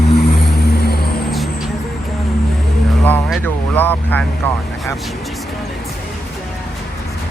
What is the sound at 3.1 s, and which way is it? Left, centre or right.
Speech, centre.